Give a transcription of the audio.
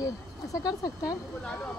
ऐसा कर सकता है?